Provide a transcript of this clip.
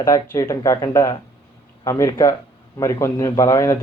Attack చేయటం కాకుండా America మరికొన్ని బలమైన.